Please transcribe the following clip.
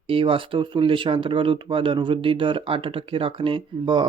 ए. वास्तव स्थूल देशांतर्गत उत्पादन वृद्धी दर 8% राखणे. ब.